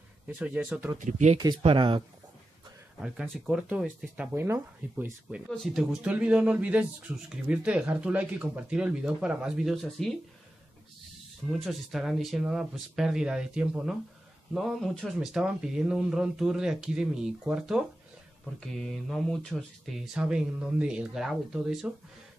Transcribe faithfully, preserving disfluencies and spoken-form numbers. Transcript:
Eso ya es otro tripié que es para alcance corto. Este está bueno. Y pues bueno. Si te gustó el video, no olvides suscribirte, dejar tu like y compartir el video para más videos así. Muchos estarán diciendo: "No, pues pérdida de tiempo", ¿no? No, muchos me estaban pidiendo un room tour de aquí de mi cuarto, porque no muchos este, saben dónde grabo y todo eso.